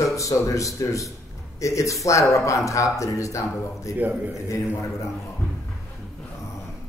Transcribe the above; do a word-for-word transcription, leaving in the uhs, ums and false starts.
So, so there's, there's, it, it's flatter up on top than it is down below. They, Yeah, yeah, They didn't wanna go down below. Um,